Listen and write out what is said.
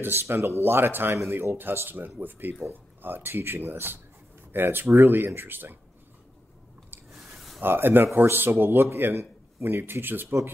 To spend a lot of time in the Old Testament with people teaching this, and it's really interesting. And then, of course, so we'll look in, when you teach this book,